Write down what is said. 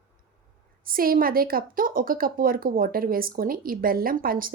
Same అదే కప్తో ఒక కప్పు వరకు వాటర్ వేసుకొని ఈ బెల్లం, పంచదార.